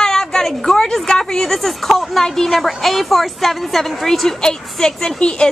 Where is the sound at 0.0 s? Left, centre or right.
Centre.